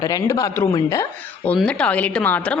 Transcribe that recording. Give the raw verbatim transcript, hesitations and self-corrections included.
രണ്ട് ബാത്റൂം ഉണ്ട്, ഒന്ന് ടോയ്ലറ്റ് മാത്രം.